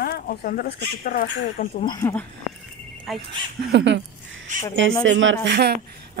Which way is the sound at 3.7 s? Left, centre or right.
Right.